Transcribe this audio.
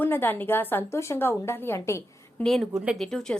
ఉన్నదాన్నిగా సంతోషంగా ఉండాలి అంటే నేను గుండె దిటువు.